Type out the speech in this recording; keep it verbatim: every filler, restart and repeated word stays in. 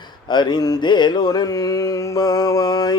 அறிந்தேலோரெம்பாவாய்.